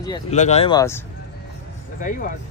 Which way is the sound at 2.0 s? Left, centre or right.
Left.